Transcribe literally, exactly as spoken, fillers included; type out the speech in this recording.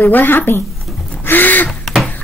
What happened?